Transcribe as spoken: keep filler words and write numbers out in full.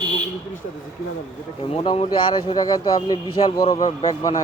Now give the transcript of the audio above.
তিরিশটা দিয়েছি কিনা দাম যেটা। তো মোটামুটি আড়াইশো টাকায় তো আপনি বিশাল বড় ব্যাগ বানায়।